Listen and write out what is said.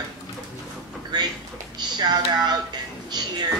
Great shout out and cheers.